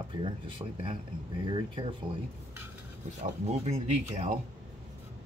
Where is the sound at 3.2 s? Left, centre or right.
Right.